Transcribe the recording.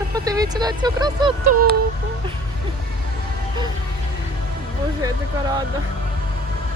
Подивіться на цю красоту. Боже, я така рада.